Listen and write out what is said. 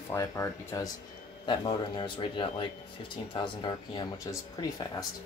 Fly apart because that motor in there is rated at like 15,000 RPM, which is pretty fast.